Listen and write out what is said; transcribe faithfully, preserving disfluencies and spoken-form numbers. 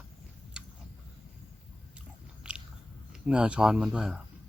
เนื้อช้อนมันด้วยเหรอ